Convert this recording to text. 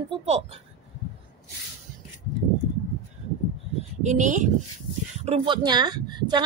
Pupuk. Ini rumputnya jangan.